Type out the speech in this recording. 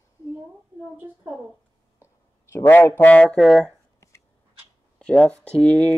No, no, just cuddle. Jabari Parker, Jeff Teague.